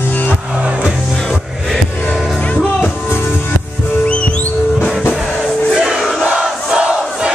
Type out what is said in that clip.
Come on!